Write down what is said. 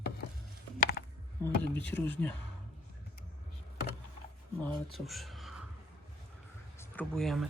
Może być różnie. No ale cóż. Spróbujemy.